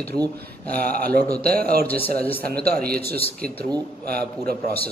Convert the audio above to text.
Through a lot होता है, और जैसे राजस्थान में तो REHS के थ्रू पूरा प्रोसेस।